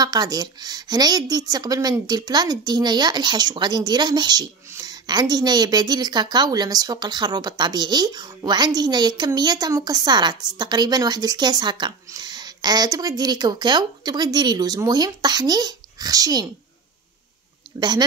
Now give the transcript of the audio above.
المقادير. هنايا ديت قبل ما ندي ال plat ندي هنايا الحشو، غادي نديره محشي. عندي هنايا بديل الكاكاو ولا مسحوق الخروب الطبيعي، وعندي هنايا كمية تاع مكسرات تقريبا واحد الكاس هكا. تبغي ديري كاوكاو، تبغي ديري لوز، المهم طحنيه خشين باه ما.